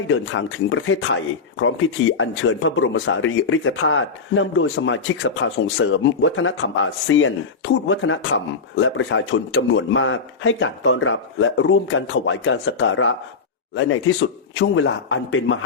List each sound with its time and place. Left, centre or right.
0.1 s speech: left